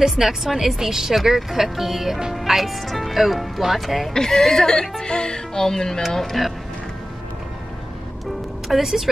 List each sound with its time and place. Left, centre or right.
0.0 s speech: centre
4.1 s music: centre
5.0 s music: left
6.1 s speech: centre
8.6 s speech: centre